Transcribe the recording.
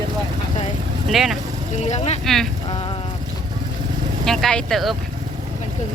ใช่ เด้นะ เหลืองๆนะ อืม ยังไกลเติบ มันครึ่ง